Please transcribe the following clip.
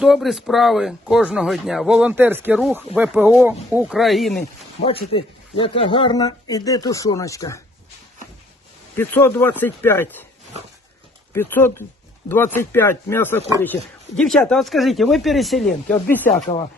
Добрі справи кожного дня. Волонтерський рух ВПО України. Бачите, яка гарна іде тушоночка. 525. 525 мясо куряче. Девчата, вот скажите, вы переселенки, вот без всякого.